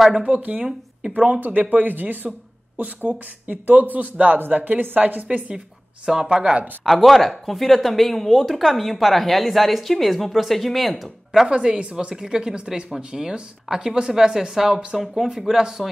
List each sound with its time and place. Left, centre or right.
0.1 s a woman's voice: right
3.1 s a woman's voice: right
6.2 s speech: right
6.8 s speech: centre
11.4 s speech: right